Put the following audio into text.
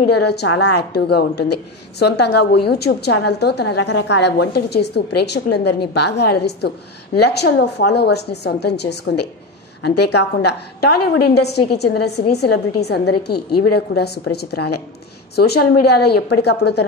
మీడియాలో చాలా యాక్టివ్గా ఉంటుంది. సొంతంగా ఓ యూట్యూబ్ ఛానల్తో తన రకరకాల వంటలు చేస్తూ ప్రేక్షకులందరినీ బాగా అలరిస్తూ లక్షల్లో ఫాలోవర్స్ని సొంతం చేసుకుంది. అంతేకాకుండా టాలీవుడ్ ఇండస్ట్రీకి చెందిన సినీ సెలబ్రిటీస్ అందరికీ ఈవిడ కూడా సుపరిచితురాలే. సోషల్ మీడియాలో ఎప్పటికప్పుడు తన